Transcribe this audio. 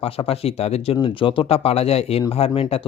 পাশাপাশি তাদের জন্য যতটা পারা যায় এনভায়রনমেন্টটা।